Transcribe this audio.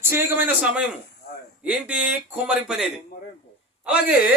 ప్రత్యేకమైన సమయం ఏంటి? కుమ్మరింపు అనేది. అలాగే.